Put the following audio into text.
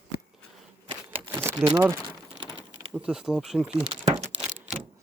Склянар. Ну, це слабшенький.